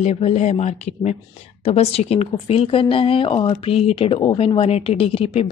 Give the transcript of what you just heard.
Available है market में। तो बस चिकन को फिल करना है और pre heated oven 180 degree पे।